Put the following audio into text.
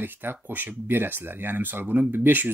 Qo'shib berasizlar. Ya'ni misol buni 500.